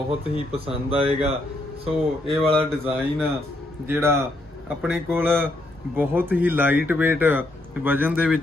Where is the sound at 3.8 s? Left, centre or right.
Centre.